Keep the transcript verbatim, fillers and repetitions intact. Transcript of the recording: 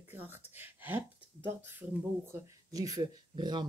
Kracht hebt dat vermogen, lieve Ram.